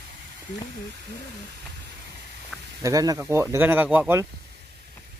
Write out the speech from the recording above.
Dagan nakakuha kol.